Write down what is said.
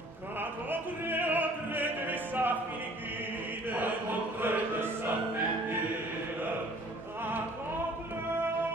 Quand on crée de sa figure, Quand on crée de sa figure, quand on